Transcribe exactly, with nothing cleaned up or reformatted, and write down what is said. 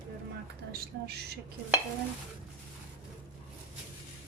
Arkadaşlar, şu şekilde.